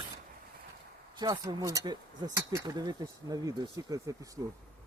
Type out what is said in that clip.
Час ви можете засікти, подивитись на відео, скільки це пішло.